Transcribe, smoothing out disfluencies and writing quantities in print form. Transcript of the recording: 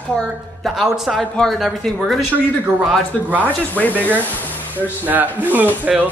Part, the outside part and everything. We're going to show you the garage. The garage is way bigger. There's Snap, little tail.